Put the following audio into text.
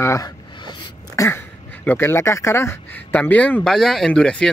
Lo que es la cáscara también vaya endureciendo.